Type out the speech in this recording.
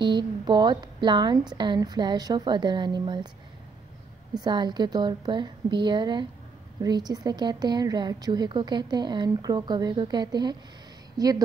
Eat both plants and flesh of other animals. मिसाल के तौर पर बियर है, रीछ इसे कहते हैं, रैट चूहे को कहते हैं एंड क्रो कौवे को कहते हैं। ये।